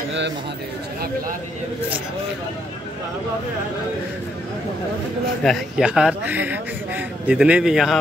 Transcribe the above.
यार जितने भी यहाँ।